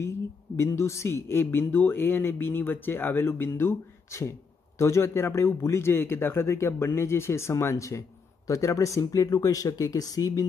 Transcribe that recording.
બિંદુ સી એ બિંદુઓ એ અને બીની વચ્ચે આવેલું બિંદુ છે. તો જો અત્યારે આપણે એવું ભૂલી જઈએ કે દાખલા તરીકે આ બંને જે છે સમાન છે, તો અત્યારે આપણે સિમ્પલી એટલું કહી શકીએ કે સી બિંદુ.